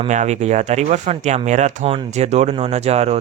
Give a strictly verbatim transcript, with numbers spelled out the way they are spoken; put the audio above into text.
અમે આવી ગયા હતા રિવરફ્રન્ટ. ત્યાં મેરાથોન જે દોડનો નજારો.